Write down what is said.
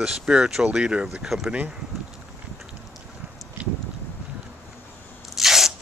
The spiritual leader of the company.